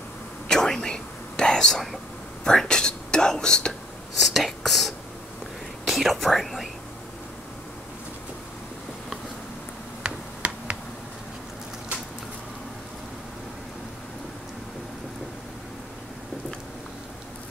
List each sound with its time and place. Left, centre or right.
0.5 s whispering: centre
4.2 s speech: centre
10.0 s finger snapping: right